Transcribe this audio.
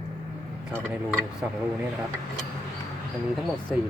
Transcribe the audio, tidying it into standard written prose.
เข้าไปในรูสองรูนี้นะครับ มันมีทั้งหมด4